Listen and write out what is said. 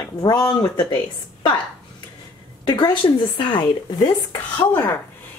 Wrong with the base. But digressions aside, this color